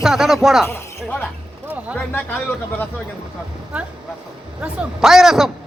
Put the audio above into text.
அதான போடா. போடா. வேணா காலையில ஒரு டம்ளர் ரசம் வாங்கி வந்து கொடுத்தாங்க. ரசம். பாயரசம்.